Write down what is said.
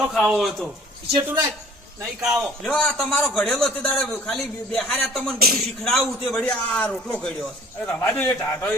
ખાવો હોય તો. શેટું રાખ, નહીં ખાવો. લ્યો, આ તમારો ઘડેલો તે દાડે ખાલી બેહાર્યા, તમને બધું શીખડાવું તે વળી આ રોટલો ઘડ્યો છે. અરે રવા દો, એ ઢાઢો.